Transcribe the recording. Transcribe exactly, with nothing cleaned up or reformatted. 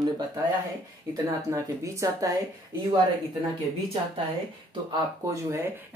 हमने बताया है इतना इतना के बीच आता है, you are इतना के बीच आता है, तो आपको जो है।